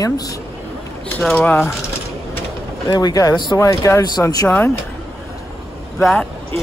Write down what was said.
So there we go. That's the way it goes, sunshine. That